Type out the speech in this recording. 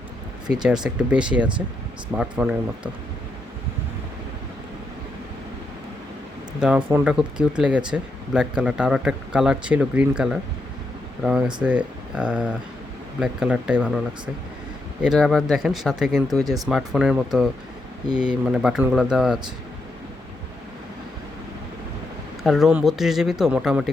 Features একটু বেশি আছে স্মার্টফোনের মতো। তো আমার ফোনটা খুব কিউট লেগেছে, ব্ল্যাক কালারটা। আরও একটা কালার ছিল গ্রিন কালার, আমার কাছে ব্ল্যাক কালারটাই ভালো লাগছে। এটা আবার দেখেন সাথে কিন্তু ওই যে স্মার্টফোনের মতো মানে বাটনগুলো দেওয়া আছে। আর রোম 32 জিবি তো মোটামুটি।